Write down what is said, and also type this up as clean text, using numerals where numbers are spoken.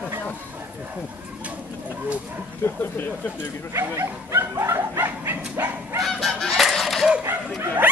Jó. Köszönjük is most.